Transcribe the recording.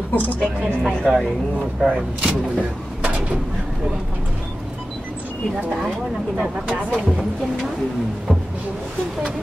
เล็กเกินไป ไกลไกลดูเนี่ย หินละตา หินละตา สูงจริงเนาะ ขึ้นไป